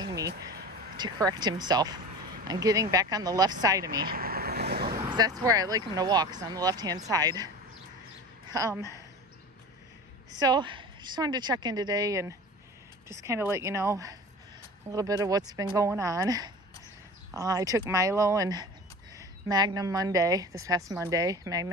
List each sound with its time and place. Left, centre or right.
0.0 s a sound: centre
0.3 s a sound: right
0.9 s speech: centre
4.0 s vehicle: right
4.9 s speech: centre
8.5 s speech: centre
10.4 s speech: centre